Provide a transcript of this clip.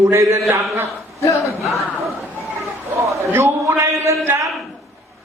ในเรือนจำนะ อยู่ในเรือนจำ